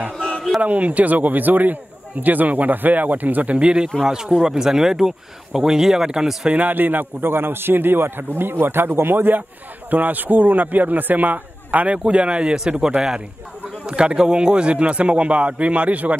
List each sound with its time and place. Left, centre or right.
0.6 s a man's voice: right
3.5 s a man's voice: right
6.5 s a man's voice: right
9.8 s a man's voice: right